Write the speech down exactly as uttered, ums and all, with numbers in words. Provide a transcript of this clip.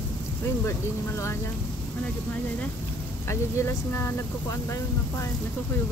Uy, birthday ni Malo aja. Ano jud mga dyan? Aja jelas nga nagkukuan tayo na pa. Nakukuyo.